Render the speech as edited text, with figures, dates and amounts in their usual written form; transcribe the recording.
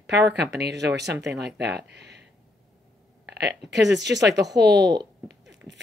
Power companies or something like that. Because it's just like the whole.